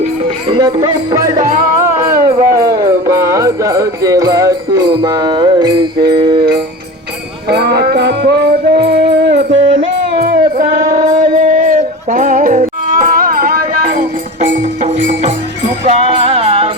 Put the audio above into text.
न तो पडाव माझा देवा तू माझे. आता पोर बोले काय. तुका.